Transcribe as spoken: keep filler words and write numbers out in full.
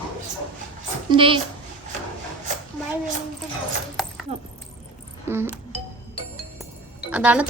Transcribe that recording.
എന്തേ? ഉം. അതാണ്.